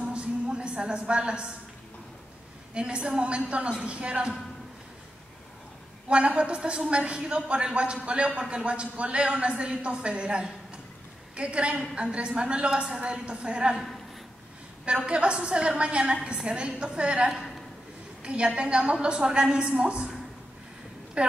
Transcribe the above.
Somos inmunes a las balas. En ese momento nos dijeron, Guanajuato está sumergido por el huachicoleo porque el huachicoleo no es delito federal. ¿Qué creen? Andrés Manuel lo va a hacer delito federal. Pero ¿qué va a suceder mañana que sea delito federal? Que ya tengamos los organismos, pero